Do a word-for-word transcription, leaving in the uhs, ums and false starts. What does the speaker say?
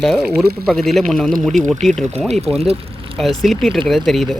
உறுப்பு பகுதியில் முன்ன வந்து முடி ஒட்டிகிட்டு இருக்கும். இப்போ வந்து அது சிலுப்பிட்டு இருக்கிறது தெரியுது.